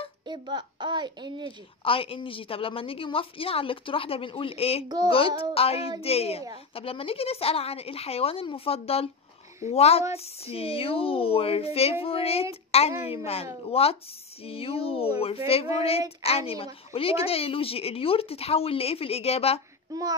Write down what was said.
يبقى ing. ing. طب لما نيجي موافقين على الاقتراح ده بنقول إيه؟ Good idea. طب لما نيجي نسأل عن الحيوان المفضل، What's your favorite animal؟ What's your favorite animal؟ قولي كده يا لوجي، ال your تتحول لإيه في الإجابة؟ My.